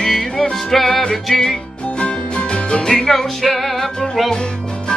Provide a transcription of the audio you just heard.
Need a strategy, don't need no chaperone.